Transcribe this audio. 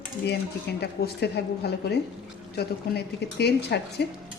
দিয়ে আমি চিকেনটা কষতে থাকবো ভালো করে, যতক্ষণ এর থেকে তেল ছাড়ছে।